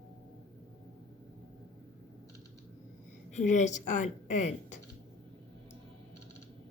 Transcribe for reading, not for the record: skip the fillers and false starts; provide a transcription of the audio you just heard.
Here's an ant.